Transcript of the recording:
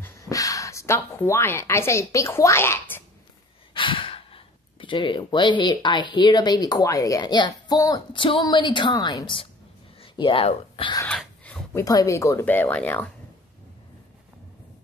Stop quiet. I say be quiet. Wait here, I hear the baby quiet again. Yeah, for too many times. Yeah, we probably go to bed right now.